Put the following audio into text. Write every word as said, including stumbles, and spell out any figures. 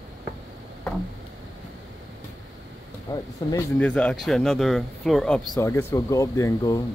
All right, it's amazing. There's actually another floor up, so I guess we'll go up there and go.